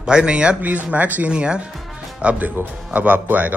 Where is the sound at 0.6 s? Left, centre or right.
Right.